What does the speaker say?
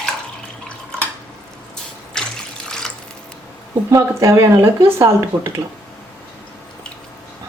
உப்புமாவுக்கு தேவையான அளவுக்கு சால்ட் போட்டுக்கலாம்.